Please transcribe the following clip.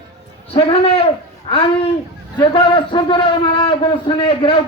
সেখানে আমি যে কয় বছর ধরে ওনারা গোরস্থানে ঘেরাও।